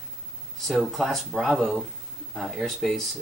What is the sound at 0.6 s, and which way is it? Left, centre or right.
Speech, centre.